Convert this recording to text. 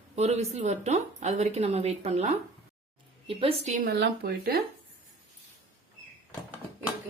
ஒரு விசில் வரட்டும், அது வரைக்கும் நம்ம வெயிட் பண்ணலாம். இப்போ ஸ்டீம் எல்லாம் போயிட்டு இருக்கு.